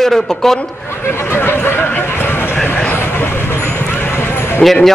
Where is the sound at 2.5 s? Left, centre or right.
Left.